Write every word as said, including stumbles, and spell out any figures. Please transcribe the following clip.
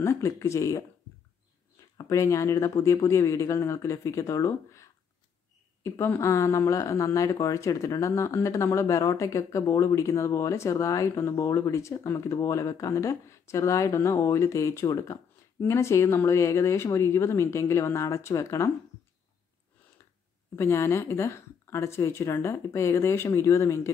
ഒന്ന് ക്ലിക്ക് ചെയ്യുക. അപ്പോഴേ ഞാനിടുന്ന പുതിയ പുതിയ വീഡിയോകൾ നിങ്ങൾക്ക് ലഭിക്കത്തുള്ളൂ. ഇപ്പം നമ്മൾ നന്നായിട്ട് കുഴച്ചെടുത്തിട്ടുണ്ട്. എന്നിട്ട് നമ്മൾ ബെറോട്ടയ്ക്കൊക്കെ ബോൾ പിടിക്കുന്നത് പോലെ ചെറുതായിട്ടൊന്ന് ബോൾ പിടിച്ച് നമുക്കിതുപോലെ വെക്കാം. എന്നിട്ട് ചെറുതായിട്ടൊന്ന് ഓയിൽ തേച്ച് കൊടുക്കാം. ഇങ്ങനെ ചെയ്ത് നമ്മളൊരു ഏകദേശം ഒരു ഇരുപത് മിനിറ്റെങ്കിലും ഒന്ന് അടച്ചു വെക്കണം. ഇപ്പം ഞാൻ ഇത് അടച്ചു വെച്ചിട്ടുണ്ട്. ഇപ്പം ഏകദേശം ഇരുപത് മിനിറ്റ്.